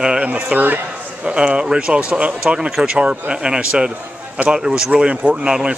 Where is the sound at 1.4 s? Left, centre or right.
Centre.